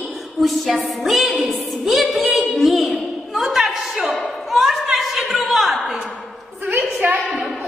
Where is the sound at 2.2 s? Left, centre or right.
Centre.